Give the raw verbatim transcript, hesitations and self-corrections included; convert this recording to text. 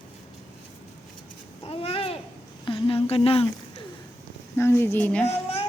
อ่ะนั่งก็นั่ง นั่งดีๆนะ